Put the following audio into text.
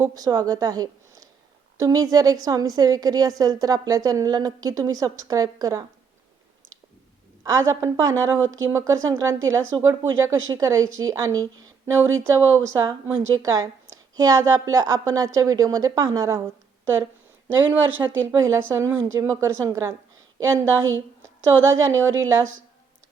खूप स्वागत आहे. तुम्ही जर एक स्वामी सेवेकरी असेल तर आपल्या चॅनलला नक्की तुम्ही सबस्क्राईब करा. आज आपण पाहणार आहोत की मकर संक्रांतीला सुगड पूजा कशी करायची आणि नवरीचा ववसा म्हणजे काय, हे आज आपण आजच्या व्हिडिओमध्ये पाहणार आहोत. तर नवीन वर्षातील पहिला सण म्हणजे मकर संक्रांत. यंदाही 14 जानेवारीला.